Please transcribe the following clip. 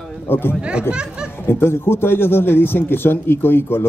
Ok. Entonces justo a ellos dos le dicen que son Ico Ico.